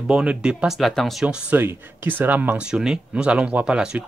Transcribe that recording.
Bornes dépasse la tension seuil qui sera mentionnée. Nous allons voir par la suite.